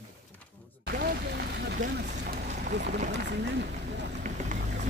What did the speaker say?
Da, danas, gospodine, danas nema.